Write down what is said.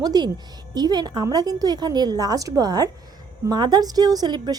জন্মদিন। ইভেন আমরা কিন্তু এখানে লাস্টবার মাদার্স ডেও সেলিব্রেশন।